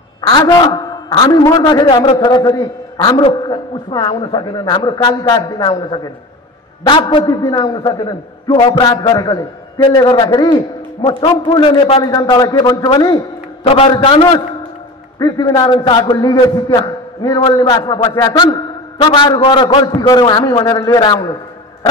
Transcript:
आज हामी मर्दाखेरि हाम्रो छोराछोरी हाम्रो उसमा आउन सकेनन्, हाम्रो कालीकाठ दिन आउन सकेनन्, दागबत्ती दिन आउन सकेनन्, त्यो अपराध गरेकोले। त्यसले गर्दाखेरि म सम्पूर्ण नेपाली जनतालाई के भन्छु भने तपाईँहरू जानुहोस्, पृथ्वीनारायण शाहको लिगेसी त्यहाँ निर्मल निवासमा बसेका छन्, तपाईँहरू गएर गल्ती गऱ्यौँ हामी भनेर लिएर आउनुहोस्।